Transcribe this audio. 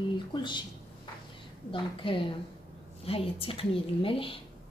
لكل شيء. Donc هاي التقنية الملح.